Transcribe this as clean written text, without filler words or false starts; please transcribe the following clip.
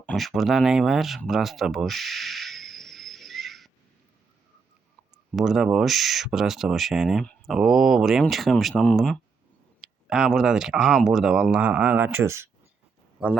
Burada ne var? Burası da boş. Burada boş. Burası da boş yani. Oo, buraya mı çıkıyormuş lan bu? Aa, buradadır. Aha, burada vallahi. Aa, kaçıyoruz. Vallahi.